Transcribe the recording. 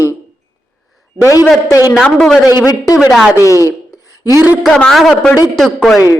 தெய்வத்தை நம்புவதை விட்டு விடாதே, இறுக்கமாக பிடித்துக்கொள்.